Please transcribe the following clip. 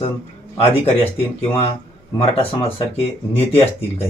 अधिकारी असतील किंवा मराठा समाजासारखे नेते असतील काही.